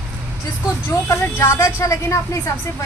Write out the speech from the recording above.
जिसको जो कलर ज़्यादा अच्छा लगे ना अपने हिसाब से।